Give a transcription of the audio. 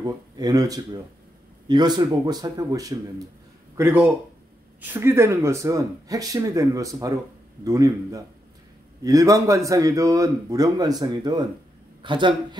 그리고 에너지고요. 이것을 보고 살펴보시면 됩니다. 그리고 축이 되는 것은, 핵심이 되는 것은 바로 눈입니다. 일반 관상이든 무령관상이든 가장